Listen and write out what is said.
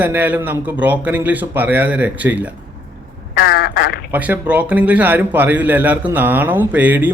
തന്നെയായാലും നമുക്ക് broken English പറയാതെ രക്ഷയില്ല. പക്ഷെ ബ്രോക്കൺ ഇംഗ്ലീഷ് ആരും പറയൂല, എല്ലാവർക്കും നാണവും പേടിയും.